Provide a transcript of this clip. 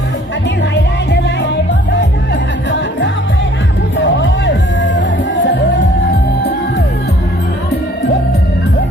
อันนี้ไหได้ใช่ไหม ได้ได้ โอ้ย